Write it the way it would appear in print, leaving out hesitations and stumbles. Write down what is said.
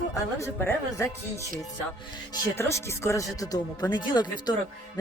Але вже перерва закінчується. Ще трошки, скоро вже додому. Понеділок, вівторок.